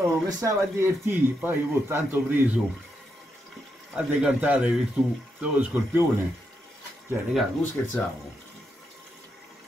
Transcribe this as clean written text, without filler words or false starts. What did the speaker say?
Mi stavo a divertire, poi io ho tanto preso a decantare le virtù dello scorpione. Cioè, raga, non scherzavo.